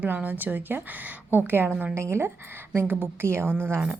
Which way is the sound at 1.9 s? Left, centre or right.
Right.